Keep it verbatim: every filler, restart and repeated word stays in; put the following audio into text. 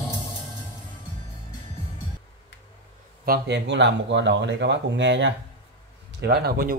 Vâng, thì em cũng làm một đoạn để các bác cùng nghe nha. Thì bác nào có nhu